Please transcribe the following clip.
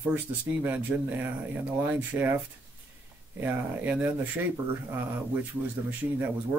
First the steam engine and the line shaft, and then the shaper, which was the machine that was working.